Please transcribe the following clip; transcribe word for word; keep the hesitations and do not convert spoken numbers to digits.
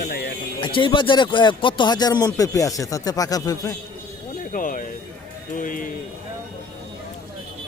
আচ্ছা, এই বাজারে ক- কত হাজার মন পেঁপে আছে তাতে পাকা পেঁপে? অনেক হয়, দুই।